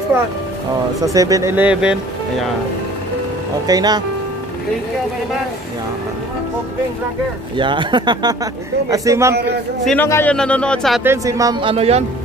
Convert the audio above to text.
Oh, sa 7-Eleven. Ayan. Okay na. Thank you very much. Ayan. Pompeng Vlogger. Ayan. Si Ma'am, sino nga yun nanonood sa atin? Si Ma'am ano yon?